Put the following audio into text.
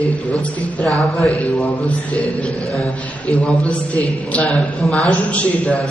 Ljudskih prava i u oblasti pomažući da